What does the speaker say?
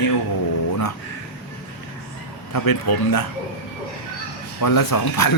โอ้โหเนาะ ถ้าเป็นผมนะ วันละ2,000